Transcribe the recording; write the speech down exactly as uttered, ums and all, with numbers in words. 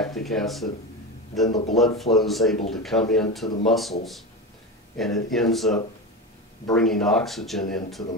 Lactic acid, then the blood flow is able to come into the muscles, and it ends up bringing oxygen into the